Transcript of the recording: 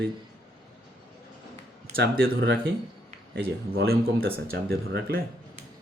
চাপ দিয়ে ধরে রাখি, এই যে ভলিউম কমতেছে, চাপ দিয়ে ধরে রাখলে।